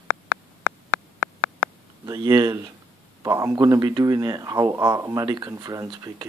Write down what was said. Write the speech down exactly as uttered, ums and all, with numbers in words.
The Yale, but I'm gonna be doing it how our American friends pick it.